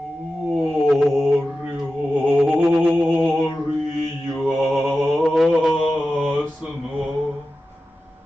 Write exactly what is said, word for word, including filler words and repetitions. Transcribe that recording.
Гори, гори ясно.